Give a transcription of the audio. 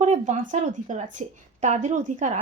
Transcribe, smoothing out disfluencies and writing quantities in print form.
করে বাঁচার অধিকার আছে, তাদের অধিকার।